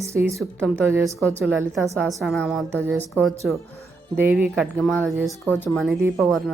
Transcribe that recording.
శ్రీ సూక్తంతో చేసుకోవచ్చు, లలితా సహస్రనామాలతో చేసుకోవచ్చు, దేవి ఖడ్గమాల చేసుకోవచ్చు, మణిదీప వర్ణ.